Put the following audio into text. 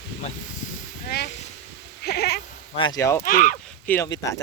มา มาเดี๋ยวพี่โนบิตะจะ